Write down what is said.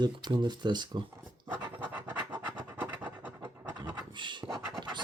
Zakupiony w Tesco. Jakąś.